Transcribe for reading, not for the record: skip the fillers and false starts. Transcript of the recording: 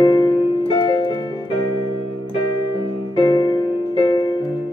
(no speech)